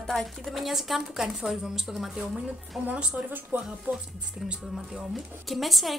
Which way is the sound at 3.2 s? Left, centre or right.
Right.